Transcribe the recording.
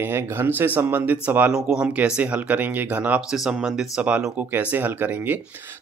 हैं। घन से संबंधित सवालों को हम कैसे हल करेंगे, घनाभ से संबंधित सवालों को कैसे हल करेंगे।